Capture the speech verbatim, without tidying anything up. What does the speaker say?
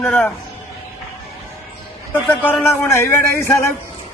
আপনারা করা লাগবো না, এই বেটা এই সালা।